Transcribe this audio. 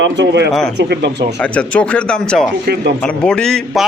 দাম চাবো ভাই আজকে, চোখের দাম চাওয়া। আচ্ছা, চোখের দাম চাওয়া। চোখের দাম। মানে বডি।